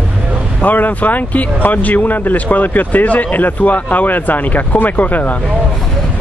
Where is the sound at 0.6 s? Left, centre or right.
Left.